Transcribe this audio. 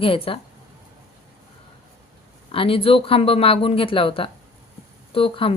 घ्यायचा आणि जो खांब मागून घेतला होता तो खांब.